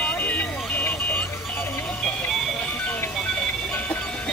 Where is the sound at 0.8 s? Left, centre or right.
Left.